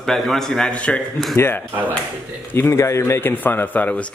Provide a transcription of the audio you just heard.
Bad, you want to see a magic trick? Yeah. I like it, David. Even the guy you're making fun of thought it was